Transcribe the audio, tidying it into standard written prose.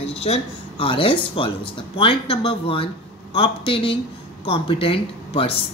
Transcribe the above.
Are as follows. The point number 1, obtaining competent